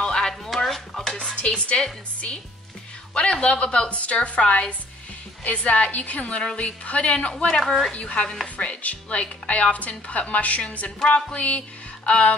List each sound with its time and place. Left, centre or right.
0.0 s a sound: centre
0.5 s dishes: centre
1.1 s dishes: centre
3.2 s speech: centre
7.6 s a woman's voice: centre
7.9 s speech: left